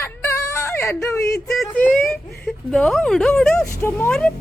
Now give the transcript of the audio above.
എന്റെ വീച്ചേച്ചി, ദോ ഇവിടെ ഇവിടെ ഇഷ്ടംപോലെ.